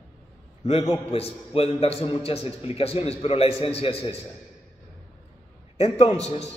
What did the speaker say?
Luego, pues pueden darse muchas explicaciones, pero la esencia es esa. Entonces,